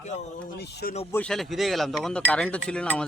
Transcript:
1990 সালে ফিরে গেলাম, তখন তো কারেন্টও ছিল না আমাদের।